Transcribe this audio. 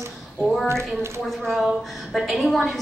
or in the fourth row, but anyone who's